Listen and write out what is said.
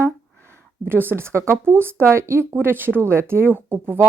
Брюссельська капуста і курячий рулет. Я його купувала.